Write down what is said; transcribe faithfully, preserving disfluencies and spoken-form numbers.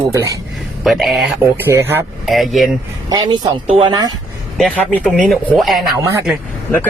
กันเลย เปิดแอร์โอเคครับ แอร์เย็น แอร์มี สอง ตัวนะ เนี่ยครับ มีตรงนี้เนี่ยโอ้โหแอร์หนาวมากเลย แล้วก็